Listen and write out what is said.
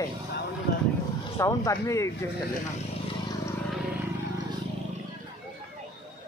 Sound बाद में adjust कर लेना।